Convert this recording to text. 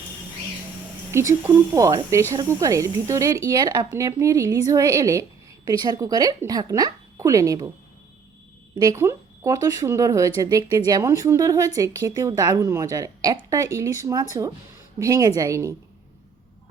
কিছুক্ষণ পর প্রেশার কুকারের ভিতরের ইয়ার আপনি আপনি রিলিজ হয়ে এলে প্রেশার কুকারের ঢাকনা খুলে নেব। দেখুন কত সুন্দর হয়েছে দেখতে, যেমন সুন্দর হয়েছে খেতেও দারুণ মজার। একটা ইলিশ মাছও ভেঙে যায়নি।